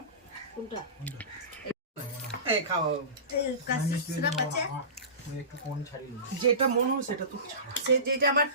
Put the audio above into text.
কোনটা? এই খাও। যেটা মনে হয় সেটা তো ছাড়া। সে যেটা আমার।